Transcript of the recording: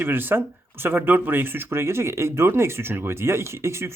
Çevirirsen bu sefer 4 buraya eksi 3 buraya gelecek. 4'ün eksi 3. kuvveti ya 2, eksi